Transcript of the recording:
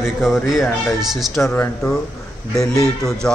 Recovery, and his sister went to Delhi to join.